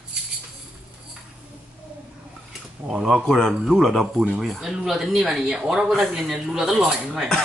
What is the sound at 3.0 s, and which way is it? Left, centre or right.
Speech, centre.